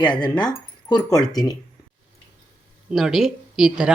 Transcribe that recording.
ಅದನ್ನು ಹುರ್ಕೊಳ್ತೀನಿ. ನೋಡಿ, ಈ ಥರ.